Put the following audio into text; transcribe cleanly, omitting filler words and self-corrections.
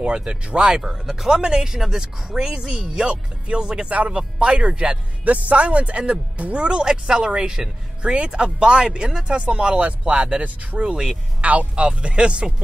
For the driver. The combination of this crazy yoke that feels like it's out of a fighter jet, the silence and the brutal acceleration creates a vibe in the Tesla Model S Plaid that is truly out of this